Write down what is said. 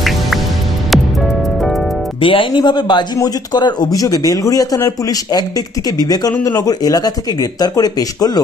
বেআইনিভাবে বাজি মজুত করার অভিযোগে বেলঘরিয়া থানার পুলিশ এক ব্যক্তিকে বিবেকানন্দ নগর এলাকা থেকে গ্রেপ্তার করে পেশ করল।